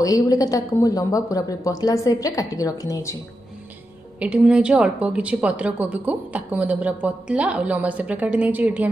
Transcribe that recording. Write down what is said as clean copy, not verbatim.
ଏଇଭଳିକା ତାକୁ ମୁଁ ଲମ୍ବା ପୁରାପୁରି ପତଲା ସେପ୍ରେ କାଟିକି ରଖିନେଇଛି। ଏଠି ମୁଁ ନେଇଛି ଅଳ୍ପ କିଛି ପତ୍ରକୋବିକୁ, ତାକୁ ମଧ୍ୟ ପୁରା ପତଲା ଆଉ ଲମ୍ବା ସେପ୍ରେ କାଟି ନେଇଛି। ଏଠି।